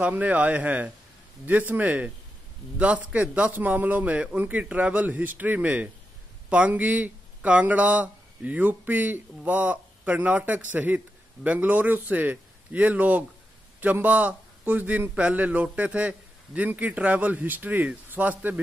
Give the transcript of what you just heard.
सामने आए हैं, जिसमें 10 के 10 मामलों में उनकी ट्रैवल हिस्ट्री में पांगी, कांगड़ा, यूपी व कर्नाटक सहित बेंगलुरु से ये लोग चंबा कुछ दिन पहले लौटे थे, जिनकी ट्रैवल हिस्ट्री स्वास्थ्य।